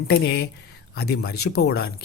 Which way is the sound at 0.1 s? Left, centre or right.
Left.